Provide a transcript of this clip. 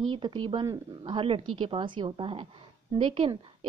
ही तकरीबन हर लड़की के पास ही होता है, लेकिन।